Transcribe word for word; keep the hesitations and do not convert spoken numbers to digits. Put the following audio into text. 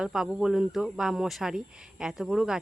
পাবো বলুন তো, বা মশারি? এত বড় গাছ।